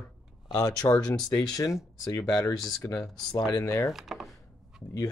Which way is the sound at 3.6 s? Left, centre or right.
Left.